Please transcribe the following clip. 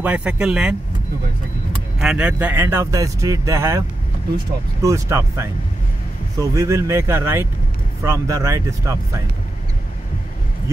Bicycle lane. Two bicycle lane, yeah. And at the end of the street they have two stop signs. Two stop sign. So we will make a right from the right stop sign.